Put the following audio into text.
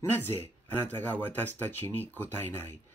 なぜあなたが私たちに答えない？